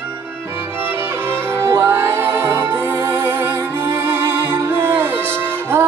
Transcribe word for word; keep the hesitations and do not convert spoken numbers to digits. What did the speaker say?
Wild and endless.